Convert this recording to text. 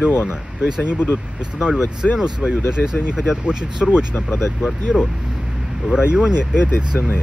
То есть они будут устанавливать цену свою, даже если они хотят очень срочно продать квартиру, в районе этой цены.